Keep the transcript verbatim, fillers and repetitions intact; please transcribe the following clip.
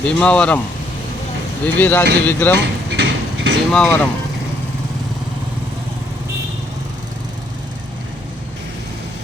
భీమవరం వివి రాజు విగ్రహం, భీమవరం.